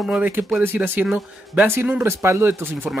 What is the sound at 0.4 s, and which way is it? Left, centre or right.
Speech, right.